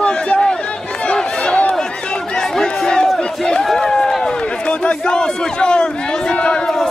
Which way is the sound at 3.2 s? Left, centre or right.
Centre.